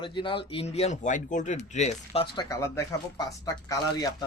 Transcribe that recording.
Original Indian white গোল্ডের dress, পাঁচটা colour দেখাবো, পাঁচটা কালারই আপনার।